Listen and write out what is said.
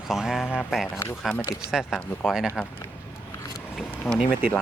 2558นะครับลูกค้ามาติดZ300นะครับ วันนี้มาติดหลัง